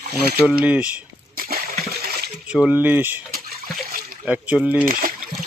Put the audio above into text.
39, 40, 41।